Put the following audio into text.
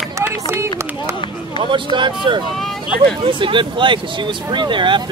How much time, sir? It's a good play because she was free there after.